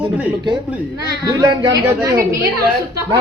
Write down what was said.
উপলক্ষে দুই লাইন গান গাইতেই হবে। না।